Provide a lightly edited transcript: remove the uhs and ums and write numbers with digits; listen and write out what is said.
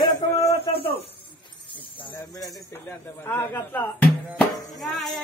మాట్లాడతావు? గట్లా.